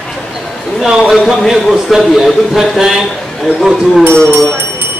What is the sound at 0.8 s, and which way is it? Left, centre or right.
A man's voice, centre.